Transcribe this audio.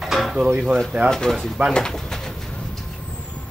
Un toro hijo de Teatro de Silvania.